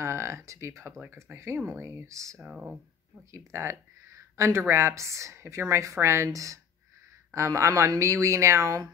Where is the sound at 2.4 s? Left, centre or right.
Centre.